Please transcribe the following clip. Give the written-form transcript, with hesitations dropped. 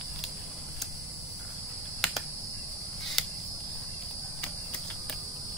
(no speech)